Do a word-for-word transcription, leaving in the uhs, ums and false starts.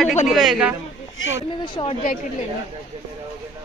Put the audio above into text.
Degree होएगा। मेरे को शॉर्ट जैकेट लेना।